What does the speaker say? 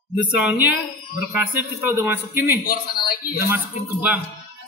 Misalnya berkasnya kita udah masukin nih, udah masukin ke bank.